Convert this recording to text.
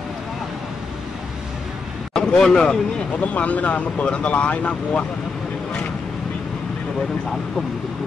คนเหรอ เอาน้ำมันไม่ได้มันเปิดอันตรายน่ากลัว ระเบิดทั้งสามตุ่ม